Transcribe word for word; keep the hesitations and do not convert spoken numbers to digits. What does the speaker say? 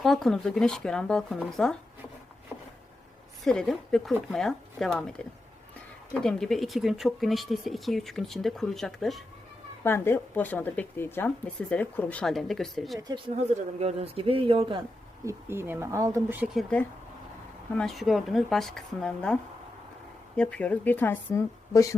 Balkonumuza, güneş gören balkonumuza serelim ve kurutmaya devam edelim. Dediğim gibi iki gün çok güneşliyse iki üç gün içinde kuruyacaktır. Ben de bu aşamada bekleyeceğim ve sizlere kurumuş hallerini de göstereceğim. Evet, hepsini hazırladım gördüğünüz gibi. Yorgan ip iğnemi aldım bu şekilde. Hemen şu gördüğünüz baş kısımlarından yapıyoruz. Bir tanesinin başını